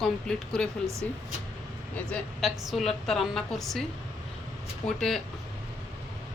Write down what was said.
Complete করে ফেলছি। এই যে এক চুলারটা রান্না করছি, ওইটা।